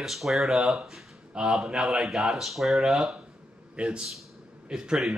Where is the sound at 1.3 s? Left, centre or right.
Centre.